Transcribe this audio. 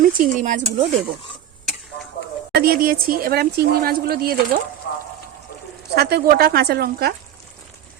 আমি চিংড়ি মাছগুলো দেব। দিয়ে দিয়েছি। এবার আমি চিংড়ি মাছগুলো দিয়ে দেব, সাথে গোটা কাঁচা লঙ্কা।